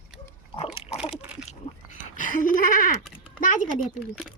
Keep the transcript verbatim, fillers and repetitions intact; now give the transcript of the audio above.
ना दाजी कधी तुम्ही.